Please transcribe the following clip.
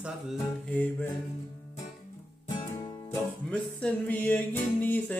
Sattel heben. Doch müssen wir genießen.